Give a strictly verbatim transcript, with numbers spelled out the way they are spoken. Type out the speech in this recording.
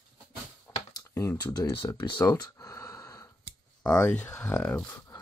In today's episode, I have